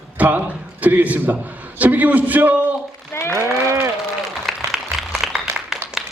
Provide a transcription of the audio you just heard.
부탁드리겠습니다. 재밌게 보십시오. 네.